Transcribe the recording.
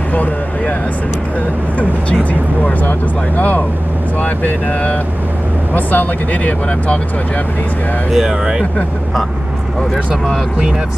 Called a Celica GT4. So I'm just like, oh, so I've been, must sound like an idiot when I'm talking to a Japanese guy. Yeah, right. Huh. Oh, there's some clean.